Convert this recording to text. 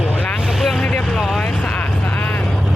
ล้างกระเบื้องให้เรียบร้อยสะอาดสะอ้าน